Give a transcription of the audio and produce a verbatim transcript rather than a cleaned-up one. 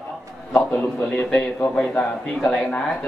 ដល់ទូលំទូលាយទេទោះបីតាទីកន្លែងណា។